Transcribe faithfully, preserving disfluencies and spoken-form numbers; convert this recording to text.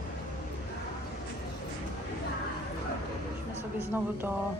Idźmy sobie znowu do